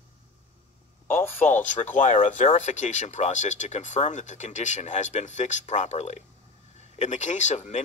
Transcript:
All faults require a verification process to confirm that the condition has been fixed properly. In the case of many